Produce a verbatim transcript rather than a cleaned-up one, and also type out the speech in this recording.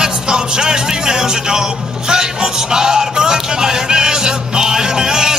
Koop zestien eeuwse doop. Geef ons maar patat met mayonaise, mayonaise.